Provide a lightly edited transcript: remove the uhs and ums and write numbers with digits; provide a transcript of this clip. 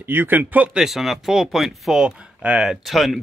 You can put this on a 4.4 ton